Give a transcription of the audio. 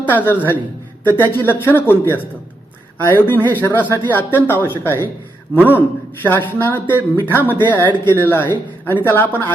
जर झाली तर त्याची लक्षणं कोणती असतात? आयोडीन हे शरीरासाठी अत्यंत आवश्यक आहे, म्हणून शासनानं ते मिठामध्ये ॲड केलेलं आहे आणि त्याला आपण.